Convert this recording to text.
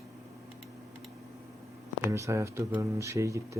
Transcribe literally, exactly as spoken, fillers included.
M S I Afterburner'ın şeyi gitti.